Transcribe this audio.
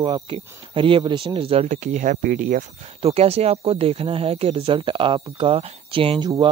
आपकी revaluation result की है PDF। तो कैसे आपको देखना है कि रिज़ल्ट आपका चेंज हुआ।